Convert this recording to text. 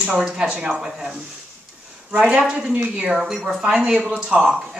Forward to catching up with him. Right after the new year, we were finally able to talk.